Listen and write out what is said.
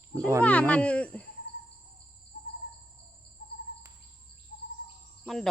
มันอ่อน ฉันว่ามัน มัน